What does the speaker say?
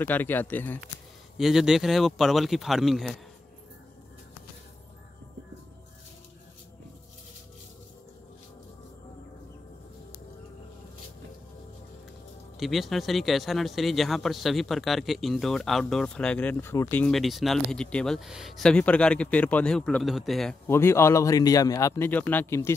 प्रकार के आते हैं। ये जो देख रहे हैं वो परवल की फार्मिंग है। TBS nursery एक ऐसा नर्सरी जहां पर सभी प्रकार के indoor, outdoor, fragrant, fruiting, medicinal, vegetable सभी प्रकार के पेड़ पौधे उपलब्ध होते हैं, वो भी ऑल ओवर इंडिया में। आपने जो अपना कीमती।